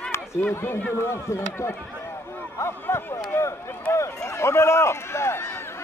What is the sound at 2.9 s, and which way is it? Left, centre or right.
A man's voice, left.